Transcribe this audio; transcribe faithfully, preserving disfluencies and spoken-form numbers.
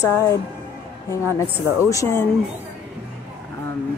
Side, hang out next to the ocean. Um,